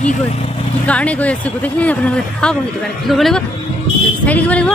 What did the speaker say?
কি কাৰণে গৈ আছোঁ, গোটেইখিনি আপোনালোকে দেখা পাব। সেইটো কাৰণে কি কৰিব লাগিব? চাই থাকিব লাগিব।